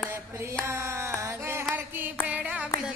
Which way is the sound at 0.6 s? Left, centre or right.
Right.